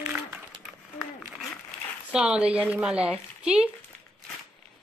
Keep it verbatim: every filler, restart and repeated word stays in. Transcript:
Sono degli animaletti.